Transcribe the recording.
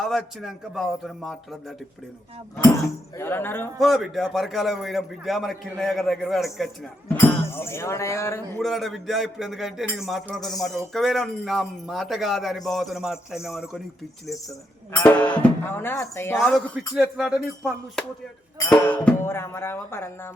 బావ వచ్చినాక బావతో మాట్లాడద్దట ఇప్పుడే నువ్వు. ఎవరన్నారు? ఓ బిడ్డ, పరకాల పోయిన బిడ్డ, మన కిరణయ్య గారి దగ్గర పోయి అడక్కొచ్చిన. ఏమన్నా గారు? మూడోట బిడ్డ ఇప్పుడు, ఎందుకంటే నేను మాట్లాడుతున్న మాట ఒకవేళ నా మాట కాదని బావతో మాట్లాడినావు అనుకో, నీకు పిచ్చిలేస్తుంది. అవునా అత్తయ్య? బావకు పిచ్చిలేస్తుందట, నీకు పళ్ళు ఊసిపోతాయట. ఓ రామ రామ పరంధామ.